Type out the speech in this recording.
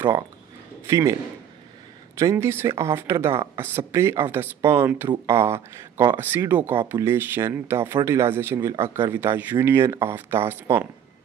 frog, female. So in this way, after the spray of the sperm through a pseudocopulation, the fertilization will occur with the union of the sperm.